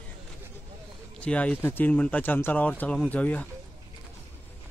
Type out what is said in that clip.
जी आहे इथनं 3 मिनिटाच्या अंतरावर. चला मग जाऊया.